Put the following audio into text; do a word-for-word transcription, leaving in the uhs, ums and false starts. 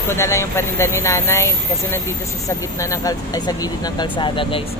Ko na lang yung paninda ni nanay kasi nandito sa, sa gitna ng kal- ay, sa gilid ng kalsada, guys.